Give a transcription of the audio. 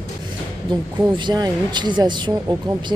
Donc convient à une utilisation au camping.